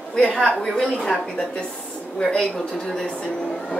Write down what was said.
We're really happy that we're able to do this and.